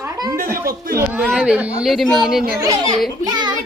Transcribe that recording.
മോനെ വലിയൊരു മീൻ തന്നെ.